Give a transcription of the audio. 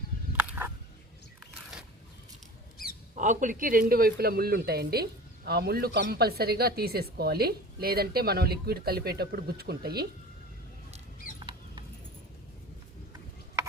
ఆకులకి రెండు వైపులా ముళ్ళు ఉంటాయండి. ఆ ముళ్ళు కంపల్సరీగా తీసేసుకోవాలి, లేదంటే మనం లిక్విడ్ కలిపేటప్పుడు గుచ్చుకుంటాయి.